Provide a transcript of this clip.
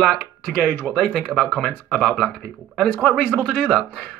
Black to gauge what they think about comments about black people. And it's quite reasonable to do that.